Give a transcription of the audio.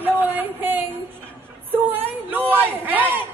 รวยเฮง สวย รวยเฮง